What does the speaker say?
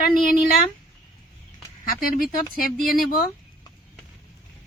নিয়ে নিলাম, হাতের ভিতর ছেপ দিয়ে নেব।